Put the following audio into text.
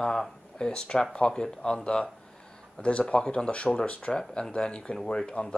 a strap pocket on the, there's a pocket on the shoulder strap, and then you can wear it on